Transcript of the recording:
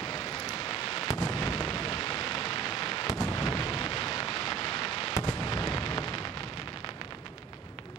(no speech)